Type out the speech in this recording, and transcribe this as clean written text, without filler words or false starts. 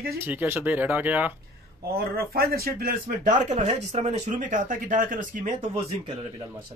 ठीक है अरशद भाई, रेड आ गया। और फाइनल शेड बिलाल इसमें डार्क कलर है, जिस तरह मैंने शुरू में कहा था कि dark colour scheme है, तो वो जिंक कलर है बिलाल माशाल्लाह।